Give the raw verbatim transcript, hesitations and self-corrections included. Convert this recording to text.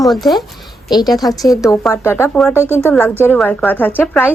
মধ্যে এইটা থাকছে দোপাট্টাটা, পুরোটাই কিন্তু লাক্সারি ওয়ার্ক করা থাকছে। প্রাইস।